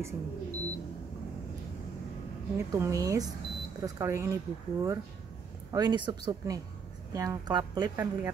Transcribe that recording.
Di sini. Ini tumis, terus kalau yang ini bubur. Oh, ini sup-sup nih, yang kelap-kelip kan kelihatan.